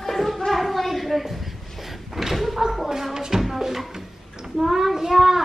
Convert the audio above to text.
Покажу правила игры. Ну, похоже, очень правила. Мазя.